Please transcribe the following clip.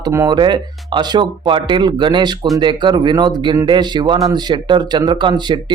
More, Ashok Patil, Ganesh Kundekar, Vinod Ginde, Shivanand Shettar, Chandrakant Shetty.